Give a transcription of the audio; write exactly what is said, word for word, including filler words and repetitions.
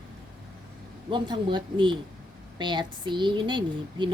รวมทั้งหมดนี่แปดสีอยู่ในนี่พี่